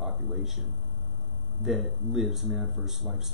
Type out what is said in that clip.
Population that lives an adverse lifestyle.